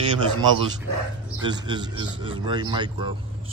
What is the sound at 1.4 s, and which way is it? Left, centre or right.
Speech, centre.